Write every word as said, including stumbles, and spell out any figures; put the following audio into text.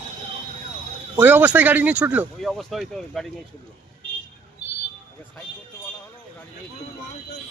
ওই অবস্থায় গাড়ি নিয়ে ছুটলো? ওই অবস্থায় তো গাড়ি নিয়ে ছুটলো। ওকে সাইড করতে বলা হলো, গাড়ি নিয়ে ছুটলো।